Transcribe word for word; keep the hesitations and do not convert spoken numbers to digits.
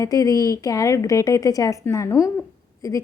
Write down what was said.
అయితే ఇది carrot great అయితే చేస్తున్నాను. ఇది.